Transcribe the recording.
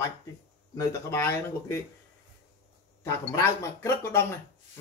បាច់នៅតែក្បែរហ្នឹងក៏គេថាកម្រើកមកក្រឹកក៏ដឹងដែរ។